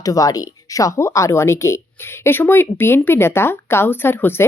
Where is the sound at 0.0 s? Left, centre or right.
Left.